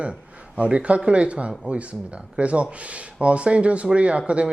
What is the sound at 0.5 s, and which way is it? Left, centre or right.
A man's voice, right.